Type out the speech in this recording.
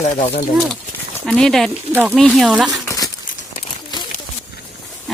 แหละดอกนั่นดอกนั้น อันนี้แดดดอกนี่เหี่ยวละ